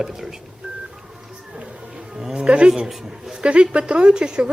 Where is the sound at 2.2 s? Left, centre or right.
Centre.